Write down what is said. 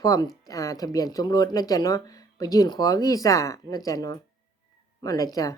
พร้อมทะเบียนสมรสนะจ๊ะเนาะไปยื่นขอวีซ่านะจ๊ะเนาะ มันละจ้ะ